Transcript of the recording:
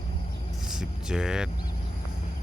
17